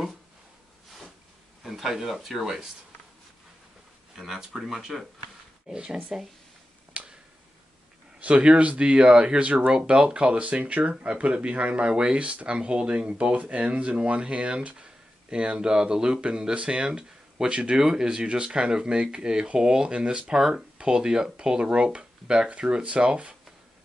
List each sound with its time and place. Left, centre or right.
1.6 s speech: centre
4.1 s speech: centre
5.7 s speech: right
7.0 s finger snapping: right
8.2 s speech: right
11.8 s speech: right